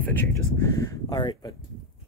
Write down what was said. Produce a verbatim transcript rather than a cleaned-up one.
It changes. All right, but.